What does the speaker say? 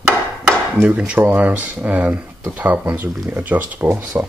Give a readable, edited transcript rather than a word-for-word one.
New control arms, and the top ones would be adjustable. So.